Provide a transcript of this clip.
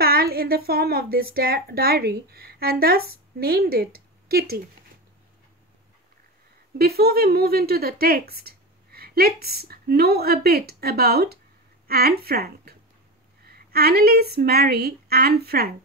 Pal in the form of this diary and thus named it Kitty. Before we move into the text, let's know a bit about Anne Frank. Annelies Marie Anne Frank.